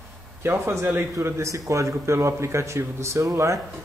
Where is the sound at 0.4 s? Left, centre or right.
Right.